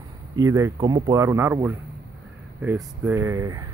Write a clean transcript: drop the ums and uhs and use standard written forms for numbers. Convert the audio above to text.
Y de cómo podar un árbol.